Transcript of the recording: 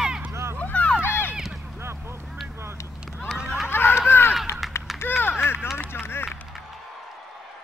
Լավ, փոխում ենք վարժություն։ Է, Դավիթ ջան, է։